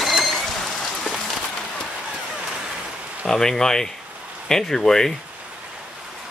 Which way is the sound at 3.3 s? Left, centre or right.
Centre.